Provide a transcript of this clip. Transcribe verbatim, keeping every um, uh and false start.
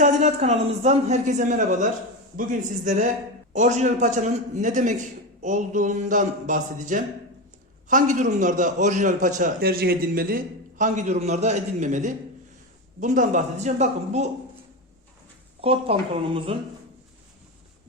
Tadilat kanalımızdan herkese merhabalar. Bugün sizlere orijinal paçanın ne demek olduğundan bahsedeceğim. Hangi durumlarda orijinal paça tercih edilmeli, hangi durumlarda edilmemeli? Bundan bahsedeceğim. Bakın, bu kot pantolonumuzun.